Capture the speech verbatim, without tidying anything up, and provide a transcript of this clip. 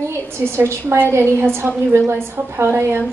To search for my identity has helped me realize how proud I am.